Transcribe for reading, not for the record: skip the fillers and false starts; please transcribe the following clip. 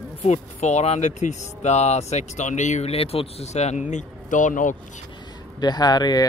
Fortfarande tisdag 16 juli 2019 och det här är